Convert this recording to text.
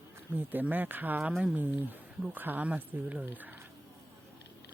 มีแต่แม่ค้าไม่มีลูกค้ามาซื้อเลยค่ะ